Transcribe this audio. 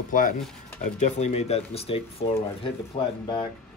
Platen. I've definitely made that mistake before where I've hit the platen back.